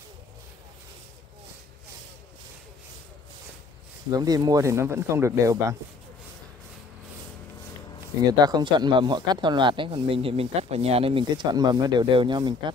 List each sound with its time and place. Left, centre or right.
4.1 s speech: centre
8.3 s speech: centre